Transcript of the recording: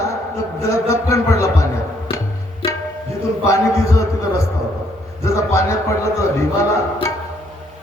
तर दपकन पडला पाण्यात. जिथून पाणी दिसत तिथं रस्ता होता. जसा पाण्यात पडला तर भीमाला.